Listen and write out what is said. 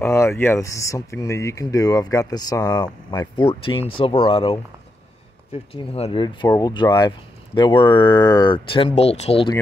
Yeah, this is something that you can do. I've got this, my 14 Silverado 1500 four-wheel drive. There were 10 bolts holding it.